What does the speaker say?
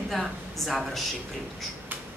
Da završi priču.